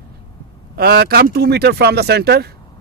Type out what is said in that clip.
Come 2 meter from the center.